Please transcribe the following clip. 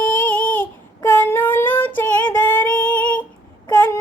కన్నులు చెదరి.